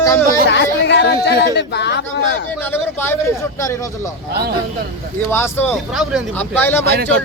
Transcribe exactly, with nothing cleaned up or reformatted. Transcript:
శాస్త్రి గారు వచ్చారండి బాబా. అమ్మాయికి నలుగురు బాయ్ ఫ్రెండ్స్ ఉంటున్నారు ఈ రోజుల్లో. ఇది వాస్తవం. అబ్బాయిల మంచోళ్ళు.